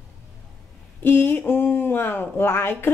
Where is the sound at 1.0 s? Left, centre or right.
Left.